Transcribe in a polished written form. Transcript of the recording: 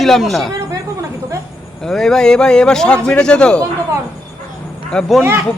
দিলাম না। বের করবো নাকি তোকে? এবার এবার এবার শখ মেরেছে তো। বন্ধ কর। বোন।